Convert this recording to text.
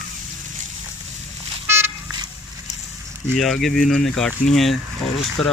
ये आगे भी उन्होंने काटनी है और उस तरह।